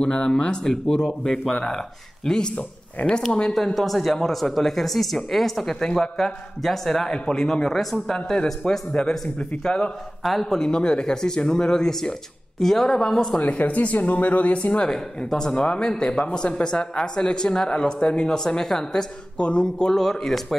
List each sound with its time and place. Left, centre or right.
0.0 s speech: centre
3.5 s speech: centre
13.4 s speech: left
14.9 s speech: centre